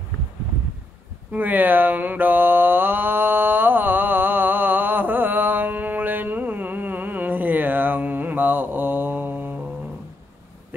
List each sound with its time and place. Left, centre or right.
1.3 s mantra: right